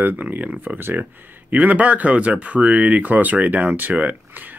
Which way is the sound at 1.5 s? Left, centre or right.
Right.